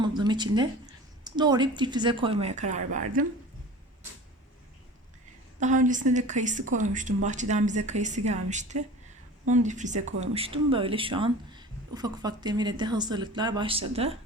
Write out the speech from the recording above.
Bulamadığım için de doğrayıp difrize koymaya karar verdim. Daha öncesinde de kayısı koymuştum. Bahçeden bize kayısı gelmişti. Onu difrize koymuştum. Böyle şu an ufak ufak demire de hazırlıklar başladı.